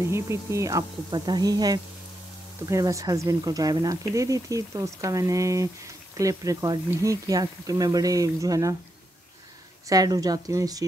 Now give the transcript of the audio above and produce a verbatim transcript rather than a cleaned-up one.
नहीं पीती, आपको पता ही है। तो फिर बस हस्बैंड को चाय बना के दे दी थी, तो उसका मैंने क्लिप रिकॉर्ड नहीं किया क्योंकि मैं बड़े जो है ना सैड हो जाती हूँ इस चीज़।